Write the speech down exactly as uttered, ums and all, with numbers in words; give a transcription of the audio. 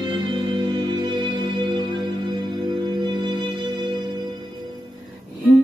(no speech)